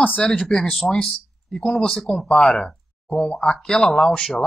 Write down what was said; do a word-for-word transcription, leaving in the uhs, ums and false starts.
Uma série de permissões, e quando você compara com aquela launcher lá,